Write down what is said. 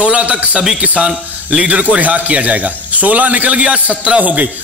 16 तक सभी किसान लीडर को रिहा किया जाएगा। 16 निकल गया, 17 हो गई।